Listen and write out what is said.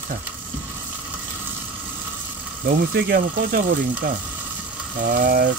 너무 세게 하면 꺼져 버리니까.